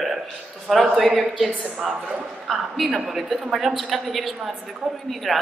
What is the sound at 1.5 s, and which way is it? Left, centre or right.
Speech, right.